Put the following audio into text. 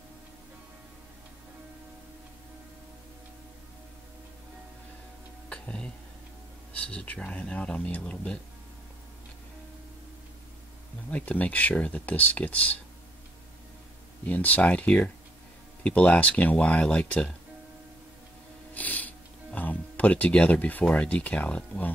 Okay, this is drying out on me a little bit. I like to make sure that this gets the inside here. People ask, you know, why I like to put it together before I decal it. Well,